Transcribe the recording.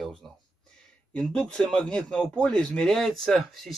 Я узнал. Индукция магнитного поля измеряется в